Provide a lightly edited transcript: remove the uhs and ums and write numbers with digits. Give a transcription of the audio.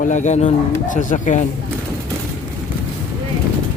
Wala ganun sasakyan.